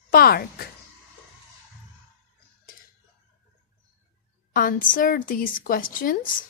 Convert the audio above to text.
Park. Answer these questions.